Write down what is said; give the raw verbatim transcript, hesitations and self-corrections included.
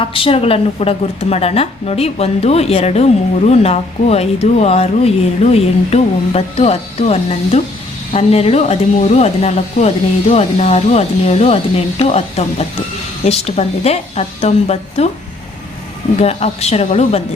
ಅಕ್ಷರಗಳನ್ನು ಕೂಡ ಗುರುತು ಮಾಡೋಣ. ನೋಡಿ, ಒಂದು, ಎರಡು, ಮೂರು, ನಾಲ್ಕು, ಐದು, ಆರು, ಏಳು, ಎಂಟು, ಒಂಬತ್ತು, ಹತ್ತು, ಹನ್ನೊಂದು, ಹನ್ನೆರಡು, ಹದಿಮೂರು, ಹದಿನಾಲ್ಕು, ಹದಿನೈದು, ಹದಿನಾರು, ಹದಿನೇಳು, ಹದಿನೆಂಟು, ಹತ್ತೊಂಬತ್ತು. ಎಷ್ಟು ಬಂದಿದೆ? ಹತ್ತೊಂಬತ್ತು ಗ ಅಕ್ಷರಗಳು ಬಂದಿದೆ.